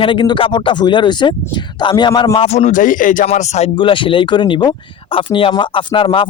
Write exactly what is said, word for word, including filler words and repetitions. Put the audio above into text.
এখানে কিন্তু কাপড়টা ফুলে রয়েছে। তো আমি আমার মাপ অনুযায়ী এই জামার সাইডগুলো সেলাই করে নিব। আপনি আপনার মাপ।